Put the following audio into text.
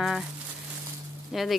There they